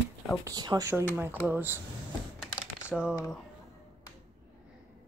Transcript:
I'll show you my clothes. So.